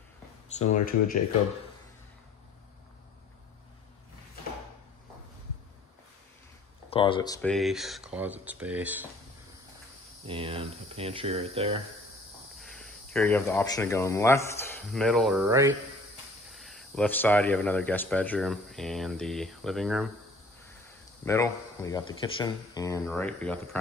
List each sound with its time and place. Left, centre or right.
0.5 s speech: centre
6.9 s speech: centre
7.5 s speech: centre
10.2 s speech: centre
12.5 s speech: centre
21.3 s speech: centre